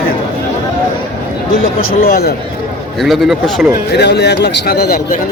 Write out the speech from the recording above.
2,16,000। এগুলো 2,16,000। এটা হলো 1,07,000। দেখেন।